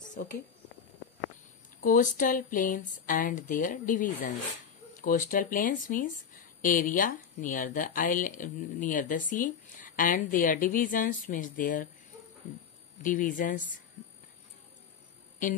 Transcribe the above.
Okay. Coastal plains and their divisions. Coastal plains means area near the island, near the sea, and their divisions means their divisions in.